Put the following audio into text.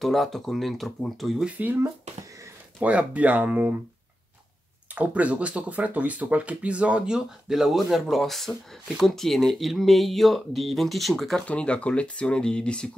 Cartonato con dentro appunto i due film. Poi ho preso questo cofanetto, ho visto qualche episodio della Warner Bros. Che contiene il meglio di 25 cartoni da collezione di DC.